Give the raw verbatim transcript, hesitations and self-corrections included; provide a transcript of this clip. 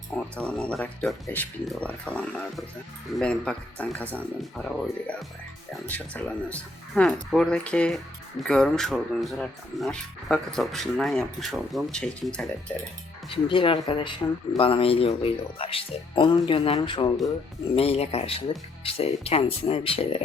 Ortalama olarak dört beş bin dolar falan var burada. Benim Pocket'tan kazandığım para oydu galiba, yanlış hatırlamıyorsam. Evet, buradaki görmüş olduğunuz rakamlar Pocket Option'dan yapmış olduğum çekim talepleri. Şimdi bir arkadaşım bana mail yoluyla ulaştı. Onun göndermiş olduğu maile karşılık işte kendisine bir şeyler